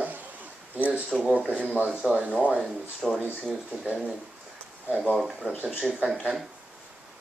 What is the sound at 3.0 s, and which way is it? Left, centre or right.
Speech, centre.